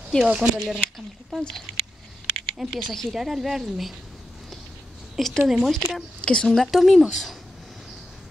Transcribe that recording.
Digo, cuando le rascamos la panza. Empieza a girar al verme. Esto demuestra que es un gato mimoso.